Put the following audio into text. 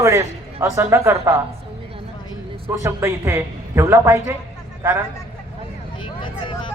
वेळेस असं न करता तो शब्द इथे ठेवला पाहिजे, कारण.